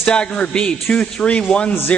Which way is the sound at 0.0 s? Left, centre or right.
Centre.